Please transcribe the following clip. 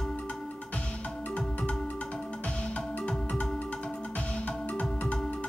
(no speech)